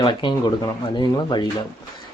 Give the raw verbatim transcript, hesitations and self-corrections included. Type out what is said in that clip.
ഇളക്കിയും കൊടുക്കണം, അല്ലെങ്കിൽ നിങ്ങൾ വഴിയിലാവും.